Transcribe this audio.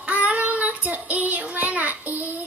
I don't like to eat when I eat.